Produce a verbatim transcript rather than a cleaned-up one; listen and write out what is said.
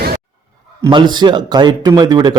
മത്സ്യ കയറ്റുമതിയുടെ.